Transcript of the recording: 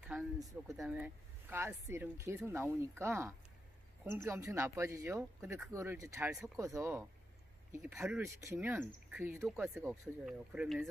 탄소, 그 다음에 가스 이런 게 계속 나오니까 공기가 엄청 나빠지죠. 근데 그거를 이제 잘 섞어서 이게 발효를 시키면 그 유독가스가 없어져요. 그러면서.